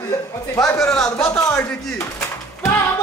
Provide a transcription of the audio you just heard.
Vai, Coronado, bota a ordem aqui.